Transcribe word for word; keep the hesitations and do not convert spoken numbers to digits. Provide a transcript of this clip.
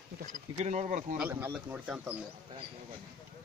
ಈ ಕಡೆ ನೋಡ್ಬಾರ್ದು. ಮೆಲ್ಲಕ್ಕೆ ನೋಡ್ಕೊಂತಂದೆ.